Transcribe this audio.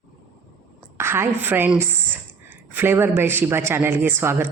Hi friends, flavour by Sheeba ಚಾನೆಲ್ಗೆ ಸ್ವಾಗತ.